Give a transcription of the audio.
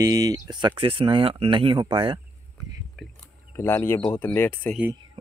Success नहीं हो पाया। फिलहाल ये बहुत लेट से ही।